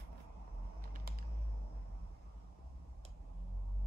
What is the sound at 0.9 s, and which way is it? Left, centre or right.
Typing, right.